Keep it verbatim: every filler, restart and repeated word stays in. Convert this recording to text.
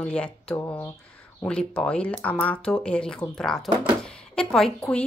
Olietto, un lip oil amato e ricomprato. E poi qui.